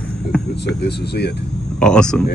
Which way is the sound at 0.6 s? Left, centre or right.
Left.